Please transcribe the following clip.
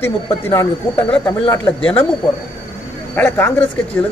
34 கூட்டங்களை தமிழ்நாட்டில் தினமும் போடுறோம். அதனால் காங்கிரஸ் கட்சியிலிருந்து.